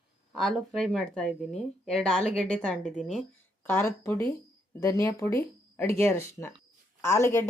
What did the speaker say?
ಆಲೂ fry ಮಾಡ್ತಾಯಿದ್ದೀನಿ. 2 ಆಲೂಗೆಡ್ಡೆ ತಗೊಂಡಿದ್ದೀನಿ. ಖಾರದ ಪುಡಿ, ಧನಿಯಾ ಪುಡಿ, ಅಡುಗೆ ಅರಿಶಿನ. ಆಲೂಗೆಡ್ಡೆ.